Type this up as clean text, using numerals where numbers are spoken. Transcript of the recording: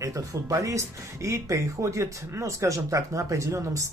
Этот футболист и переходит, ну, скажем так, на определенном